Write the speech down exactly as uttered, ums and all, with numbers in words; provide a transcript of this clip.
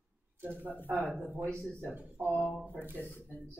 The, vo- uh, the voices of all participants.